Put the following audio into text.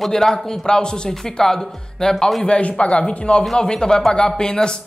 Poderá comprar o seu certificado, né? Ao invés de pagar R$ 29,90, vai pagar apenas